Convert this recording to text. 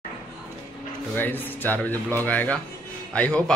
तो गाइस 4 बजे ब्लॉग आएगा। I hope.